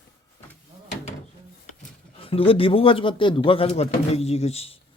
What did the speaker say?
누가 니보 가져갔대? 누가 가져갔단 얘기지, 그.